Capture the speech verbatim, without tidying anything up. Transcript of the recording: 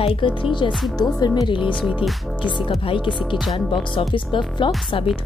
Tiger three जैसी दो फिल्में रिलीज हुई थी। किसी का भाई किसी की जान बॉक्स ऑफिस पर फ्लॉप साबित।